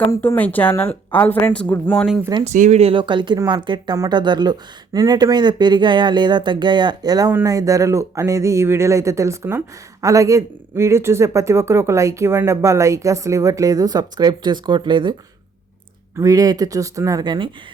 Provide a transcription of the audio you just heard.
Welcome to my channel. All friends, good morning friends. ఈ వీడియోలో Kalikiri market టమాటా ధరలు నిన్నటి మీద పెరిగాయా లేదా తగ్గాయా, ఎలా ఉన్నాయి ధరలు అనేది ఈ వీడియోలో అయితే తెలుసుకున్నాం. అలాగే వీడియో చూసే ప్రతి ఒక్కరు ఒక లైక్ ఇవ్వండి అబ్బా. లైక్ అసలు ఇవ్వట్లేదు, సబ్స్క్రైబ్ చేసుకోవట్లేదు, వీడియో అయితే చూస్తున్నారు కానీ.